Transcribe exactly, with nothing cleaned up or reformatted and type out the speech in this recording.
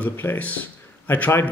The place. I tried.